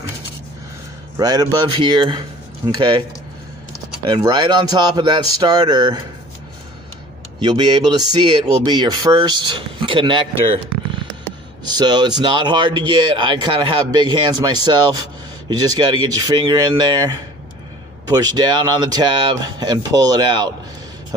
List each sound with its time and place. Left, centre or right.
1.1 s speech: centre
4.0 s speech: centre
7.3 s speech: centre
11.6 s a man's voice: centre